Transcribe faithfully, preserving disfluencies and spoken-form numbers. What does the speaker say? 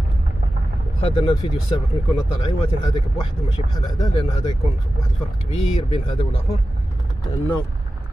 واخا درنا الفيديو السابق من كنا طالعين، ولكن هذاك بوحده ماشي بحال هذا، لأن هذا يكون واحد الفرق كبير بين هذا والآخر، لأن.